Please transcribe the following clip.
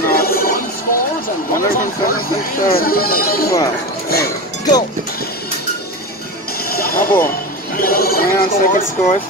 Runners on first and third. 12, 8, go! Double. Man on second scores.